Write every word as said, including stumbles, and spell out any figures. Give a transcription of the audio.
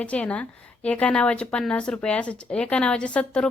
ना एका नावाचे पन्नास रुपये, असं एका नावाचे सत्तर.